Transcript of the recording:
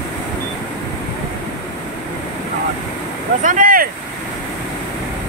Mas Andre.